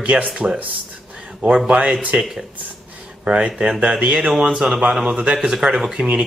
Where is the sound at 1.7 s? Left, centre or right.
Right.